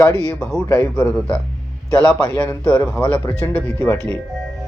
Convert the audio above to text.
गाडी भाऊ ड्राईव्ह करत होता. त्याला पाहिल्यानंतर भावाला प्रचंड भीती वाटली.